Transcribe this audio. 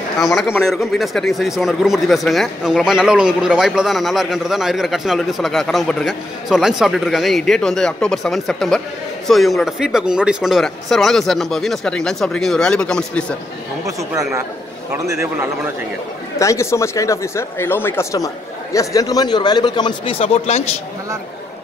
வணக்கம் அனைவருக்கும். Venus catering service owner Gurumurthy பேசுகிறேங்க. உங்களை மாதிரி நல்ல உள்ளவங்க கொடுக்குற வாய்ப்பில் தான் நான் நல்லா இருக்கன்றதை நான் இருக்கிற கடைசி நாள் வரைக்கும் சொல்ல கடமைப்பட்டிருக்கேன். ஸோ லஞ்ச் சாப்பிட்டுட்டு இருக்காங்க. டேட் வந்து October 7 September. So இவங்களோட ஃபீட்பேக் உங்க நோட்டீஸ் கொண்டு வரேன். சார் வணக்கம் சார், நம்ம Venus catering lunch சாப்பிட்ருக்கீங்க, ஒரு valuable comments please sir. ரொம்ப சூப்பராக இருக்குண்ணா, தொடர்ந்து இதே போல் நல்ல பண்ண செய்யுங்க. Thank you so much, kind of you sir. I love my customer. Yes gentleman, your valuable comments please about lunch. நல்லா இருக்கு.